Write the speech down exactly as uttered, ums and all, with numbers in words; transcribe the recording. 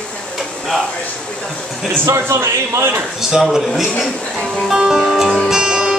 It starts on the A minor. You start with a me.